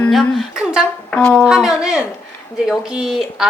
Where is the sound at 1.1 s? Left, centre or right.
Left.